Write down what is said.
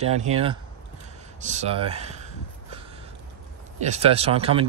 Down here. So, yes, first time coming.